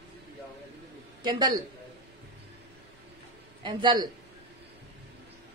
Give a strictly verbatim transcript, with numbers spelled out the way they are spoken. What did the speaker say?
Candle. Angel.